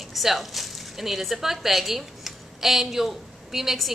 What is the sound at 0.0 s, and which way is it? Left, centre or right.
Speech, centre.